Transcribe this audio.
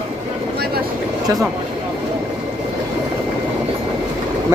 Çi son?